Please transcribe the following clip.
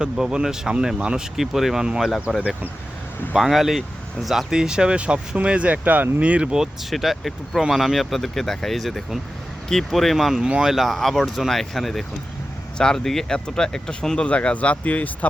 ভবনের সামনে মানুষ কি পরিমাণ ময়লা করে দেখুন। বাঙালি জাতি হিসাবে সবসময় যে একটা নির্বোধ, সেটা একটু প্রমাণ আমি আপনাদেরকে দেখাই। এই যে দেখুন কি পরিমাণ ময়লা আবর্জনা এখানে দেখুন চারদিকে। এতটা একটা সুন্দর জায়গা, জাতীয়।